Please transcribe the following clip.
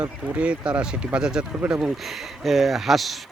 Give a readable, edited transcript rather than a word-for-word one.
পরে তারা সেটি বাজারজাত করবেন এবং হাঁস।